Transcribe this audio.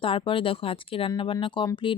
তারপরে দেখো আজকে রান্নাবান্না কমপ্লিট।